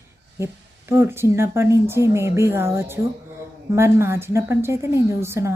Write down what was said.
ఎప్పుడు చిన్నప్పటి నుంచి మేబీ కావచ్చు, మరి మా చిన్నప్పటి నుంచి అయితే నేను చూస్తున్నాం.